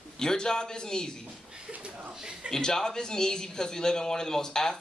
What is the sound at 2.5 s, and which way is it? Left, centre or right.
Speech, centre.